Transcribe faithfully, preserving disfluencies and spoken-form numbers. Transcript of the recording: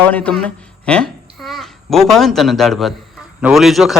ખાવાની તમને? હે, બહુ ભાવે ને તને દાળ ભાત? ને ઓલી જો.